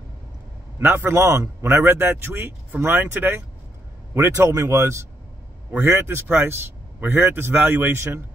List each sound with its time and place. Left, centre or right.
0.7 s a man's voice: right